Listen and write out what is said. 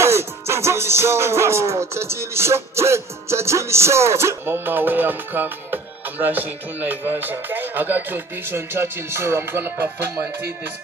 Churchill Show, Churchill Show, Churchill Show. I'm on my way, I'm coming. I'm rushing to Naivasha. I got to audition Churchill Show. I'm gonna perform until this.